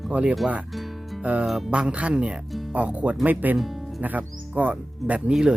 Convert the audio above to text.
ก็เรียกว่า บางท่านเนี่ยออกขวดไม่เป็นนะครับ ก็แบบนี้เลย